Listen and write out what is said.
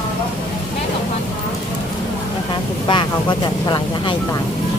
นะคะ คุณป้าเขาก็จะกำลังจะให้ตังค์